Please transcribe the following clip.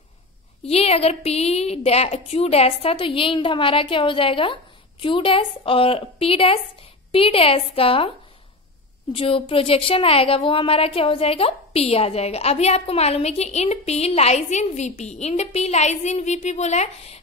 ये अगर P Q dash था तो ये इंड हमारा क्या हो जाएगा, क्यू डैश, और P dash का जो प्रोजेक्शन आएगा वो हमारा क्या हो जाएगा, पी आ जाएगा। अभी आपको मालूम है कि end P lies in VP, end P lies in VP बोला है।